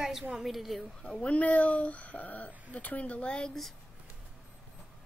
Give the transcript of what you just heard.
Guys want me to do a windmill between the legs?